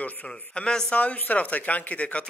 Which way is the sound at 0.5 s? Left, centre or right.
Centre.